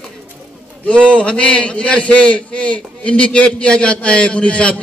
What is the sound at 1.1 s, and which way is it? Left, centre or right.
A man's voice, left.